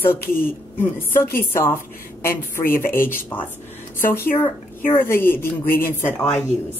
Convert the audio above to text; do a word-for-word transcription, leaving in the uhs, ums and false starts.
Silky, silky soft and free of age spots. So here, here are the, the ingredients that I use.